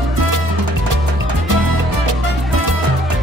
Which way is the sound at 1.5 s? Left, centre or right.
Right.